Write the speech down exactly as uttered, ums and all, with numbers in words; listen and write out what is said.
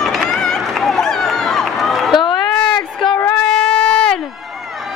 Go X! Go Ryan!